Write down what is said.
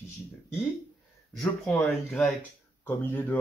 J de I. Je prends un Y comme il est de